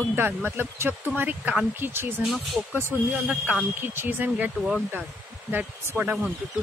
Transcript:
Done. मतलब जब तुम्हारी काम की चीज़ है ना, focus only on the काम की चीज़ and get work done. That's what I wanted to.